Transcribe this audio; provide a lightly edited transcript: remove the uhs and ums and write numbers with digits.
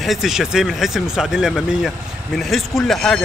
حيث الشاسيه، من حيث المساعدين الامامية، من حيث كل حاجة.